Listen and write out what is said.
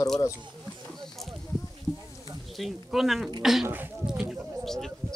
Kunan.